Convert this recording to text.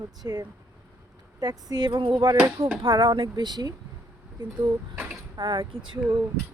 হচ্ছে ট্যাক্সি এবং উবারের খুব ভাড়া অনেক বেশি, কিন্তু কিছু।